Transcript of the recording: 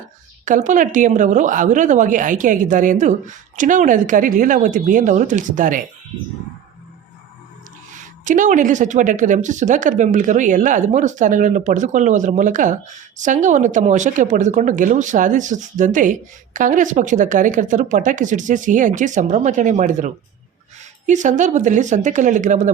ಕಲ್ಪನಾ TM ರವರು ಅವಿರೋಧವಾಗಿ ಆಯ್ಕೆಯಾಗಿದ್ದಾರೆ ಎಂದು ಚುನಾವಣಾಧಿಕಾರಿ ಲೀಲಾವತಿ ಬಿಎನ್ ಅವರು ತಿಳಿಸಿದ್ದಾರೆ. ಚುನಾವಣೆಯಲ್ಲಿ ಸಚಿವ ಡಾಕ್ಟರ್ ಎಂಸಿ ಸುಧಾಕರ್ ಬೆಂಬಲಿಗರು ಎಲ್ಲ 13 ಸ್ಥಾನಗಳನ್ನು ಪಡೆದುಕೊಳ್ಳುವುದರ ಮೂಲಕ ಸಂಘವನ್ನು ತಮ್ಮ ವಶಕ್ಕೆ ಪಡೆದುಕೊಂಡು ಗೆಲುವು ಸಾಧಿಸುತ್ತಿದ್ದಂತೆ ಕಾಂಗ್ರೆಸ್ ಪಕ್ಷದ ಕಾರ್ಯಕರ್ತರು ಪಟಾಕಿ ಸಿಡಿಸಿ, ಸಿಹಿ ಹಂಚಿ ಸಂಭ್ರಮಾಚರಣೆ ಮಾಡಿದರು. ಈ ಸಂದರ್ಭದಲ್ಲಿ ಸಂತೆಕಲ್ಲಳ್ಳಿ ಗ್ರಾಮದ.